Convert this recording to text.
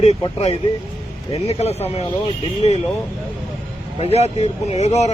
కుట్ర ఇది. ఎన్నికల సమయంలో ఢిల్లీలో ప్రజా తీర్పును ఏదో.